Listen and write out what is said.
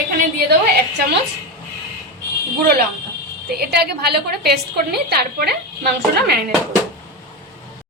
এখানে দিয়ে দেবো 1 চামচ গুঁড়ো লঙ্কা। তো এটা আগে ভালো করে পেস্ট করে নিই, তারপরে মাংসটা ম্যারিনেট করব।